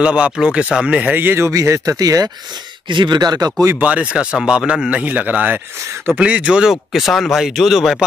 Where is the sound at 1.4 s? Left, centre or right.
Right.